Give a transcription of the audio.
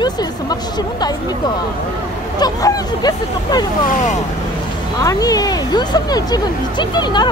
뉴스에서 막 신문다 아닙니까? 쪽팔려 죽겠어, 쪽팔려서. 아니, 윤석열 찍은 미친들이 나라.